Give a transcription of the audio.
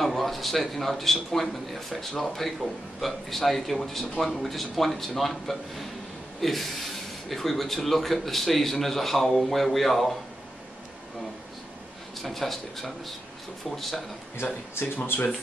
What, as I said, you know, disappointment, it affects a lot of people, but it's how you deal with disappointment. We're disappointed tonight, but if we were to look at the season as a whole and where we are, well, it's fantastic. So let's look forward to Saturday. Exactly. 6 months with.